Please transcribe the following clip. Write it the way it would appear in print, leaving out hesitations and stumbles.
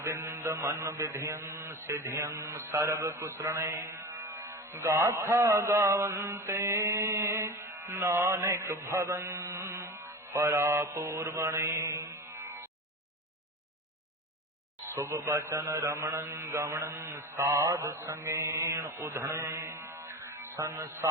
बिंद मन विधियं सिद्धियं सर्व कुसरणे। गाथा गावंते नानक भवन परापूर्वणे। शुभ बचन रमणं गमणं साध संगेण उधणे। संसार।